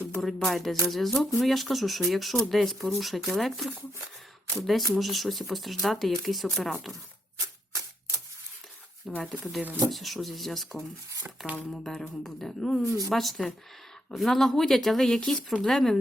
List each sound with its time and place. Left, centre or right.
0.2 s speech: centre
9.2 s speech: centre